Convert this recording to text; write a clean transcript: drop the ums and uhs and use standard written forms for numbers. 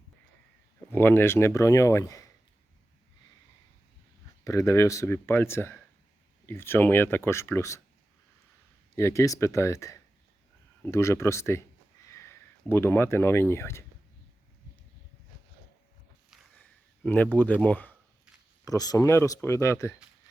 Вони ж не броньовані. Придавив собі пальця, і в цьому є також плюс. Який, спитаєте? Дуже простий. Буду мати новий ніготь. Не будемо про сумне розповідати.